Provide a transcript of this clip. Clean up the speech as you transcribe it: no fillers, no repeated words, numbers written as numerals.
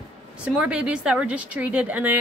Some more babies that were just treated, and I